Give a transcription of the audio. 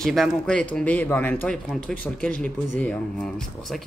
Je sais pas pourquoi elle est tombée. Bon, en même temps, il prend le truc sur lequel je l'ai posé. Hein. C'est pour ça.